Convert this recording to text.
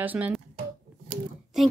Jasmine. Thank